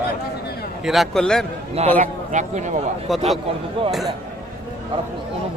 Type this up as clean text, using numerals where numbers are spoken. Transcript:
কি রাগ করলেন? না, রাগ করি না বাবা। কত? কত?